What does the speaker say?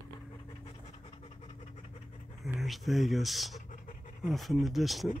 And there's Vegas off in the distance.